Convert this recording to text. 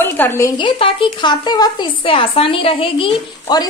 कर लेंगे ताकि खाते वक्त इससे आसानी रहेगी और।